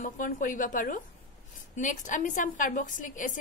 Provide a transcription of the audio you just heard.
নামকৰণ কৰিব পাৰোঁ। নেক্সট আমি চাম কাৰ্বক্সিলিক এচিড।